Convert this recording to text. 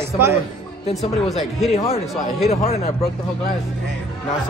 Then somebody was like, hit it hard, and so I hit it hard and I broke the whole glass. Now.